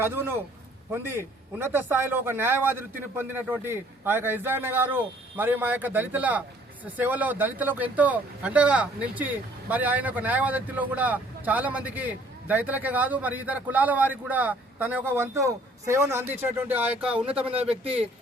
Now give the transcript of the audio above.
చదువును పొంది ఉన్నత స్థాయిలో ఒక న్యాయవాది వృత్తిని పొందినటువంటి ఆ యొక్క ఇజ్రాయల్ గారు మరి మా యొక్క దళితుల సేవలో దళితులకు ఎంతో అండగా నిలిచి మరి ఆయన యొక్క న్యాయవాది వృత్తిలో కూడా చాలా మందికి దళితులకే కాదు మరి ఇతర కులాల వారికి కూడా తన యొక్క వంతు సేవను అందించినటువంటి ఆ యొక్క ఉన్నతమైన వ్యక్తి.